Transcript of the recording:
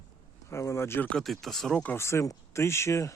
А вона джиркотить та сорока, всім тиші.